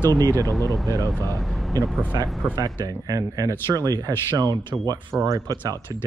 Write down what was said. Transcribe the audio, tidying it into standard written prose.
Still needed a little bit of you know, perfecting, and it certainly has shown to what Ferrari puts out today.